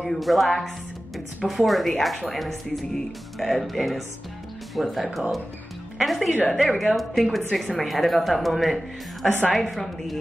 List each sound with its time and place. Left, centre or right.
0.0 s a woman's voice: centre